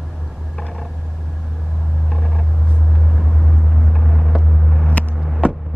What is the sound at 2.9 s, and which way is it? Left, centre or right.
Vehicle, centre.